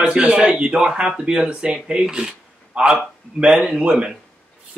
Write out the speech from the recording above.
I was going to say, you don't have to be on the same page. And men and women.